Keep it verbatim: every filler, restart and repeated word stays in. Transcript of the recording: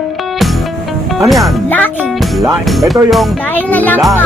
Ano yan? Laing. Laing. Ito yung Laing na langka.